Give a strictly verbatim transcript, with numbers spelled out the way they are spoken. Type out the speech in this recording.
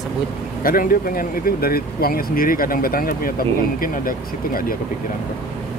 Tersebut. Kadang dia pengen itu dari uangnya sendiri, kadang Betrand kan punya tabungan, Hmm. mungkin ada ke situ nggak dia kepikiran?